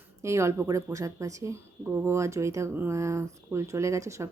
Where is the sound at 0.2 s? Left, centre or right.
Right.